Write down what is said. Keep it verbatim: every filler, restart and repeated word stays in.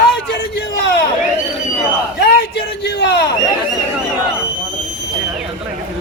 Chiranjeeva, Jai Chiranjeeva.